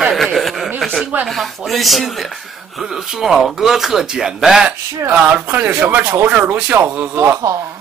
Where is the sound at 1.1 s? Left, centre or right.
Right.